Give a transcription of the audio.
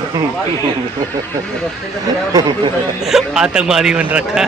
आतंकवादी बन रखा है।